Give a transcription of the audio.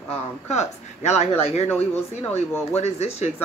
Cups. Y'all out here like, hear no evil, see no evil. What is this chick?